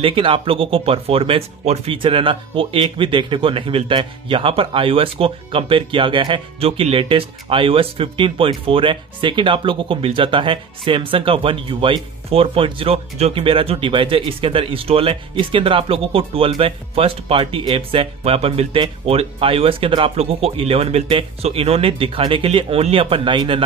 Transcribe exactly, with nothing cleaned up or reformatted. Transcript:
लेकिन आप लोगों को परफॉर्मेंस और फीचर है ना वो एक भी देखने को नहीं मिलता है। यहाँ पर आईओएस को कंपेयर किया गया है जो कि latest iOS fifteen point four है। सेकंड आप लोगों को मिल जाता है सैमसंग का one U I four point zero, जो कि मेरा जो डिवाइस है इसके अंदर इंस्टॉल है। इसके अंदर आप लोगों को ट्वेल्व है first party apps है वहां पर मिलते हैं और आईओएस के अंदर आप लोगों को इलेवन मिलते हैं। सो इन्होंने दिखाने के लिए ओनली अपन नाइन।